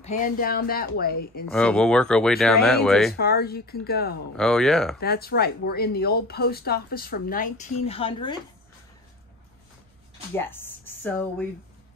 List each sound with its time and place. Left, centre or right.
0.0 s speech: left
1.5 s speech: centre
3.2 s speech: left
4.4 s speech: centre
5.0 s speech: left
10.3 s speech: centre